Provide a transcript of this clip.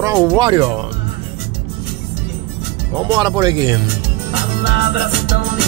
Warrior. Vambora por aqui.